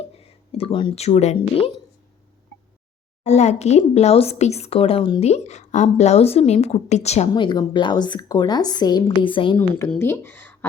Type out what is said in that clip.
ఇదిగోండి చూడండి. అలాగే బ్లౌజ్ పీస్ కూడా ఉంది. ఆ బ్లౌజ్ మేము కుట్టించాము. ఇదిగో బ్లౌజ్ కూడా సేమ్ డిజైన్ ఉంటుంది.